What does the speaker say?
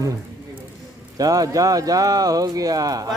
जा जा जा, हो गया।